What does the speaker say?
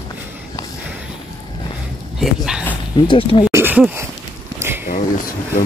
हेर्ला।